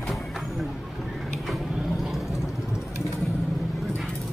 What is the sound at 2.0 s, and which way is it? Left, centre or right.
Vehicle, centre.